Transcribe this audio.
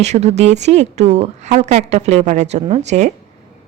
শুধু দিয়েছি একটু হালকা একটা ফ্লেভারের জন্য যে।